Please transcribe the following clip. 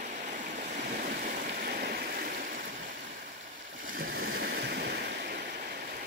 (no speech)